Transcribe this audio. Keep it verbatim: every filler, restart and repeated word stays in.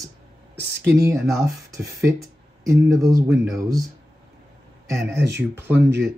Skinny enough to fit into those windows, and as you plunge it